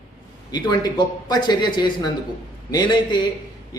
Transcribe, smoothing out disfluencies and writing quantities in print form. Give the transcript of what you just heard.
ఇటువంటి గొప్ప చర్య చేసినందుకు నేనైతే.